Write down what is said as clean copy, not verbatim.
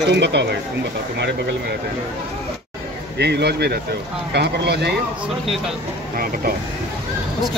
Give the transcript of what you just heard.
तुम बताओ भाई, तुम बताओ, तुम्हारे बगल में रहते हैं, यही लॉज में रहते हो? कहाँ पर लॉज है ये? सुर्खी। हाँ बताओ। उसके।